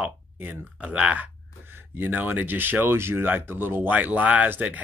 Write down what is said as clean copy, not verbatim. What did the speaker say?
In a lie, you know, and it just shows you like the little white lies that